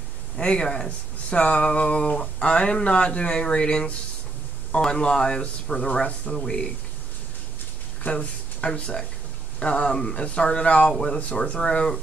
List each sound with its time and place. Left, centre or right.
0.4 s speech: centre
8.0 s speech: left
10.9 s speech: centre